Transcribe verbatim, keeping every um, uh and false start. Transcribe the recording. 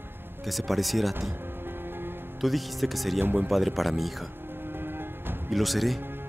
Que se pareciera a ti. Tú dijiste que sería un buen padre para mi hija. Y lo seré.